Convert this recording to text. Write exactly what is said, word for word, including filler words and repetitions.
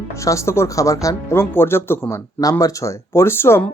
স্বাস্থ্যকর খাবার খান এবং পর্যাপ্ত ঘুমান। নাম্বার ছয়, পরিশ্রম।